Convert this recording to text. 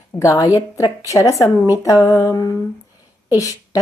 गायत्रक्षरसंहिताम्। इष्ट।